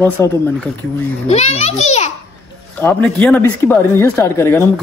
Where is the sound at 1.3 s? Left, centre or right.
Centre.